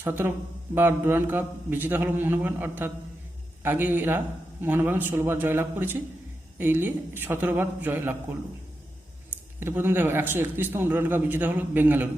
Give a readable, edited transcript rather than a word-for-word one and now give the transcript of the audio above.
17 বার Durand cup বিজেতা হলো মোহনবাগান, অর্থাৎ আগে এরা মোহনবাগান 16 বার জয়লাভ করেছে, এই নিয়ে 17 বার জয়লাভ করলো। এটা প্রথম দেখো, 131তম ডুরান্ড কাপ বিজেতা হলো বেঙ্গালুরু।